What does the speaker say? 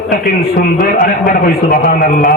থাকিন সুন্দর। আরেকবার কই সুবহানাল্লাহ।